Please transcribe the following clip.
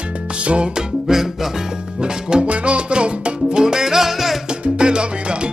Son verdad, no es como en otros funerales de la vida.